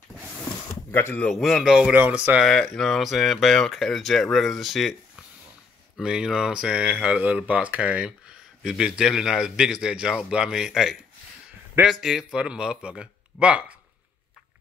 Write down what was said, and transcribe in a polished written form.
Got your little window over there on the side, you know what I'm saying? Bam, Cactus Jack Records and shit. I mean, you know what I'm saying? How the other box came. This bitch definitely not as big as that junk, but I mean, hey. That's it for the motherfucking box.